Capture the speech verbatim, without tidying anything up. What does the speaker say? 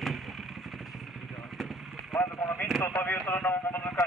まずこのみっつを飛び移るのも難しい。